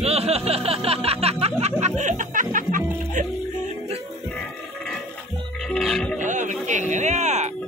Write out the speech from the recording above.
เออมันเก่งนะเนี่ย